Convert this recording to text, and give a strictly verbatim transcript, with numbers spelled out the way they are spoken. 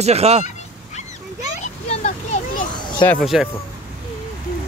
شيخة؟ شايفه شايفه.